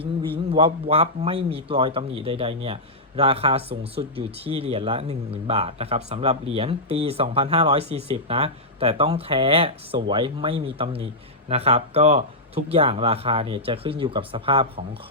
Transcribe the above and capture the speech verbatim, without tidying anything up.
วิงวิงวับวับไม่มีรอยตำหนิใด ๆ เนี่ย ราคาสูงสุดอยู่ที่เหรียญละ หมื่น บาทนะครับสำหรับเหรียญปี สองพันห้าร้อยสี่สิบ นะ แต่ต้องแท้สวยไม่มีตำหนินะครับ ก็ทุกอย่างราคาเนี่ยจะขึ้นอยู่กับสภาพของ